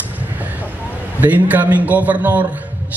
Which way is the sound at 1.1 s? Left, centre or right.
Right.